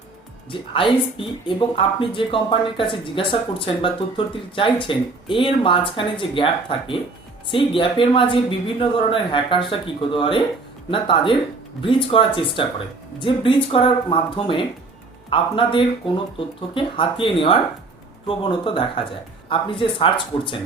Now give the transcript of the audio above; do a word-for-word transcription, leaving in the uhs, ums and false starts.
যে আইএসপি এবং আপনি যে কোম্পানির কাছে জিজ্ঞাসা করছেন বা তথ্যটি চাইছেন, এর মাঝখানে যে গ্যাপ থাকে, সেই গ্যাপের মাঝে বিভিন্ন ধরনের হ্যাকার্সরা কী করতে পারে না, তাদের ব্রিজ করার চেষ্টা করে, যে ব্রিজ করার মাধ্যমে আপনাদের কোনো তথ্যকে হাতিয়ে নেওয়ার প্রবণতা দেখা যায়। আপনি যে সার্চ করছেন।